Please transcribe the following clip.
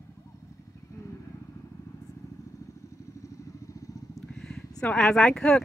So as I cook,